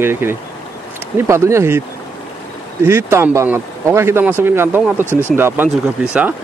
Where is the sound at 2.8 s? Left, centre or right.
Centre.